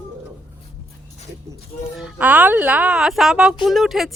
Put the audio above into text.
আল্লাহ, সাবা কুলে উঠেছে।